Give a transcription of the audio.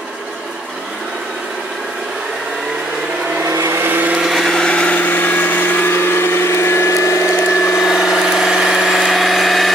(no speech)